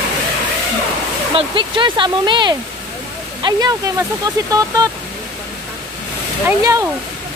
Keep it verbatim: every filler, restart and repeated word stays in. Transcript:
Magpicture sa mo me. Ayaw kay masuko si Totot. Ayaw.